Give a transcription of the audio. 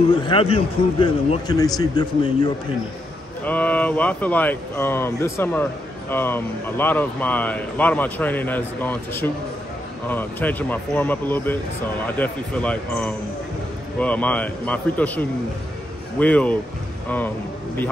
Have you improved it, and what can they see differently in your opinion? Well, I feel like this summer, a lot of my training has gone to shooting, changing my form up a little bit. So I definitely feel like, well, my free throw shooting will be